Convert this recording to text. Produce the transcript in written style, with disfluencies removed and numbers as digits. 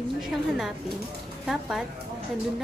Niyo siyang hanapin, dapat nandun.